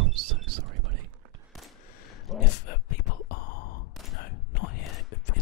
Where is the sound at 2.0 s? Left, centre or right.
Left.